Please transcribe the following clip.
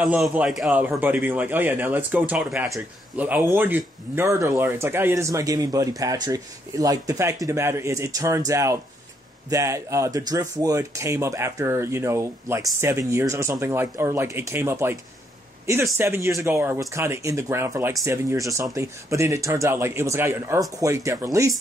I love, like, her buddy being like, oh yeah, now let's go talk to Patrick. Look, I warn you, nerd alert. It's like, oh yeah, this is my gaming buddy, Patrick. Like, the fact of the matter is, it turns out that the driftwood came up after, you know, like 7 years or something like, or like it came up like either 7 years ago or was kind of in the ground for like 7 years or something. But then it turns out like it was like an earthquake that released